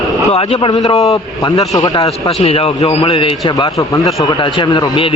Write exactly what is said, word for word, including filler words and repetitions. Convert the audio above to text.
તો આજે પણ મિત્રો પંદરસો કટા આસપાસની જ આવક જોવા મળી રહી છે. બારસો પંદરસો કટા છે મિત્રો બે.